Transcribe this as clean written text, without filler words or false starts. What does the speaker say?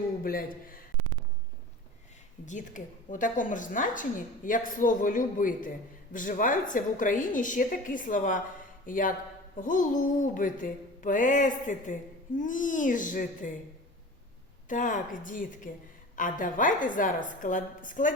Люблять. Дітки, у такому ж значенні, як слово "любити", вживаються в Україні ще такі слова, як голубити, пестити, ніжити. Так, дітки, а давайте зараз складіть.